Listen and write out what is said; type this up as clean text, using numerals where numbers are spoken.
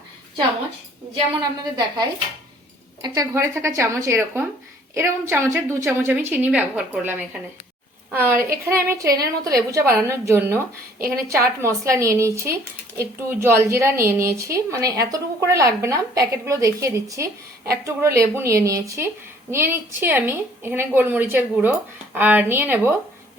চামচ, যেমন আপনাদের দেখাই, একটা ঘরে থাকা চামচ, এরকম এরকম চামচের 2 চামচ আমি চিনি ব্যবহার করলাম এখানে। আর এখানে আমি ট্রেনের মতো লেবু চা বানানোর জন্য এখানে চাট মশলা নিয়ে নিয়েছি, একটু জলজিরা নিয়ে নিয়েছি, মানে এতটুকু করে লাগবে না, প্যাকেটগুলো দেখিয়ে দিচ্ছি। এক টুকরো লেবু নিয়ে নিয়েছি, নিয়ে নিচ্ছি আমি এখানে গোলমরিচের গুঁড়ো, আর নিয়ে নেব।